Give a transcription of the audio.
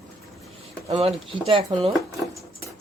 আমার ঘিটা এখনও।